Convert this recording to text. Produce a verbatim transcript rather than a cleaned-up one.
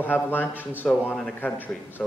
Have lunch and so on in a country. So.